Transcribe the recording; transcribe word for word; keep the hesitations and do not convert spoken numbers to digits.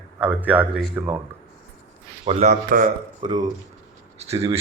ആ വ്യക്തി ആഗ്രഹിക്കുന്നുമുണ്ട്. വല്ലാത്ത ഒരു സ്ഥിതി.